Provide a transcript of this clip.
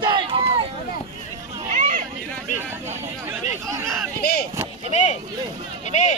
Ini.